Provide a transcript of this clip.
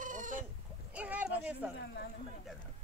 این هر بار.